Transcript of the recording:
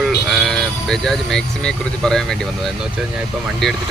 ബജാജ് മാക്സിമയെ കുറിച്ച് പറയാൻ വേണ്ടി വന്നത് എന്ന് വെച്ചാൽ ഞാൻ ഇപ്പം വണ്ടി എടുത്തിട്ട്.